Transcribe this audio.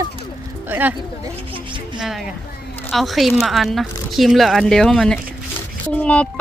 เอ้ย นั่นแหละ เอาครีมมาอันนะ ครีมเหลืออันเดียวของมันเนี่ย งอ